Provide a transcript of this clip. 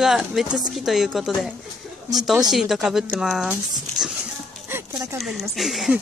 がめっちゃ好きということで、ちょっとおしりんとかぶってます。キャラかぶりの先輩。